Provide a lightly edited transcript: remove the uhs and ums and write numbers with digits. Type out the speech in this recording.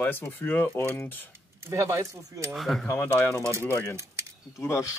Weiß wofür und wer weiß wofür, ja. Dann kann man da ja nochmal drüber gehen. Drüber.